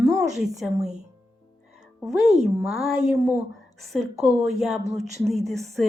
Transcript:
Ножицями виймаємо сирково-яблучний десерт.